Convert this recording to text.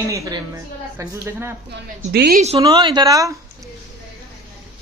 नहीं फ्रेम में कंजूस देखना है आपको। दी सुनो इधर आ।